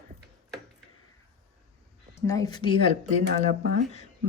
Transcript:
نائف دی ہیلپ دے نال آپاں۔